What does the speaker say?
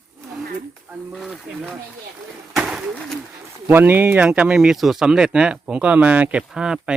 อันมือ วันนี้ยังจะไม่มีสูตรสำเร็จนะ ผมก็มาเก็บภาพไป